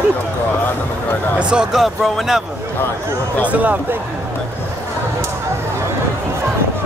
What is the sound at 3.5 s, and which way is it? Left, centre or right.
Speech, right.